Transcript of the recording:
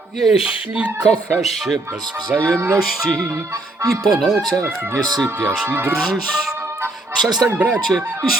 Jeśli kochasz się bez wzajemności i po nocach nie sypiasz i drżysz, przestań, bracie, i